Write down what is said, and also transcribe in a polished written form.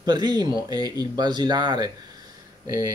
Primo e il basilare.